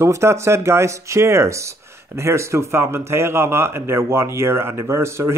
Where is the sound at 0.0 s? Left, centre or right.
Right.